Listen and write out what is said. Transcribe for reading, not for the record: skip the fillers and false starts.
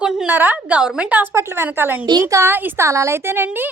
అనుకుంటున్నారా? Government hospital వెనకాలండి. ఇంకా ఈ స్థలాలు అయితేనండి.